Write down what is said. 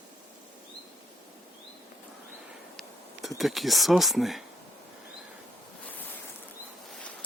Тут такі сосни.